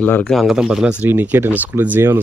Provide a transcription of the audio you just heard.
எல்லாம் இருக்குது. அங்கே தான் பார்த்தீங்கன்னா ஸ்ரீ நிகேதன் ஸ்கூலு, ஜியோன்.